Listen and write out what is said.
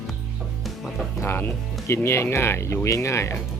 มาตรฐานกินง่ายๆ อยู่ง่ายๆ